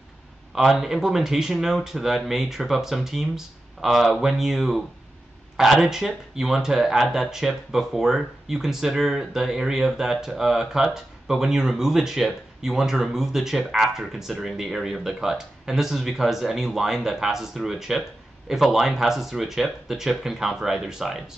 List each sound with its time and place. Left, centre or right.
0.7 s speech: centre